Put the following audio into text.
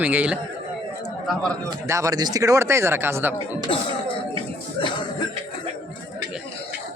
हिला 10-12 दिवस. तिकडे वडताय जरा कास दाखव.